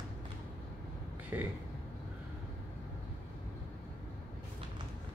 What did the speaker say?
Okay.